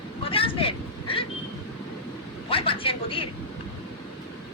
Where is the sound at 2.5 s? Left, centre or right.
Centre.